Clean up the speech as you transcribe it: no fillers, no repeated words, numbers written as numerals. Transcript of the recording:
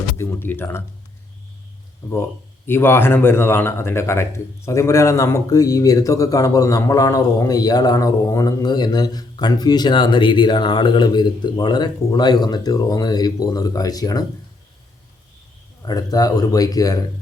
ബുദ്ധിമുട്ടിയിട്ടാണ്. അപ്പോൾ ഈ വാഹനം വരുന്നതാണ് അതിന്റെ കറക്റ്റ്. സത്യം പറയുകയാണെങ്കിൽ നമുക്ക് ഈ വരുത്തൊക്കെ കാണുമ്പോൾ നമ്മളാണോ റോങ്, ഇയാളാണോ റോങ് എന്ന് കൺഫ്യൂഷനാകുന്ന രീതിയിലാണ് ആളുകൾ വരുത്ത് വളരെ കൂളായി വന്നിട്ട് റോങ് കയറി പോകുന്ന ഒരു കാഴ്ചയാണ്. അടുത്ത ഒരു ബൈക്കുകാരൻ.